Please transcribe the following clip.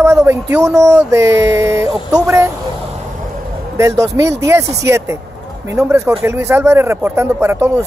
Sábado 21 de octubre del 2017. Mi nombre es Jorge Luis Álvarez, reportando para todos.